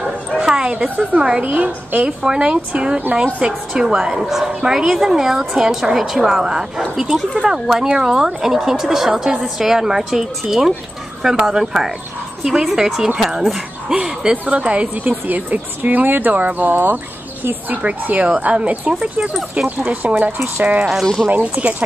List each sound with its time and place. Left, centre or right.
0.0 s bow-wow: centre
0.7 s a woman's voice: right
2.0 s a woman's voice: centre
14.3 s a woman's voice: right
16.7 s speech: right; by 19.3 s centre
19.8 s a woman's voice: right
21.0 s speech: centre
21.3 s speech: right